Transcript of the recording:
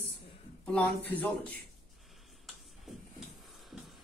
Plant physiology.